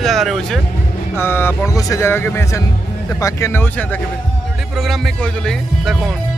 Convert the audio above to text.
ଜାଗାରେ ଅଛେ। ଆପଣଙ୍କୁ ସେ ଜାଗାକେ ମୁଇଁ ଏଛେନ୍ ସେ ପାଖକେ ନେଉଛେଁ, ଦେଖିବେ। ଏଠି ପ୍ରୋଗ୍ରାମ ମୁଇଁ କହିଥିଲି, ଦେଖୁନ୍।